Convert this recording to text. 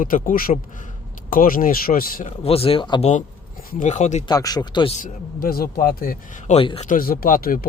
Таку, щоб кожний щось возив, або виходить так, що хтось без оплати, ой, хтось з оплатою.